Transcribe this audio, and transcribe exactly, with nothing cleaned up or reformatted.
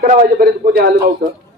अकरा वाजेपर्यंत कोणी आलं नव्हतं.